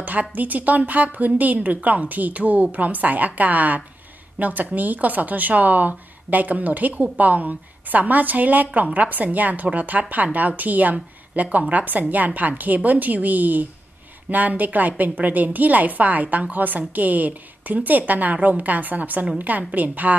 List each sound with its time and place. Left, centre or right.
0.0 s a woman's voice: right